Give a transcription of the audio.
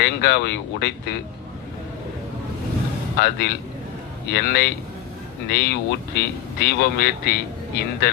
தேங்காவை உடைத்து அதில் எண்ணெய் நெய் ஊற்றி தீபம் ஏற்றி இந்த.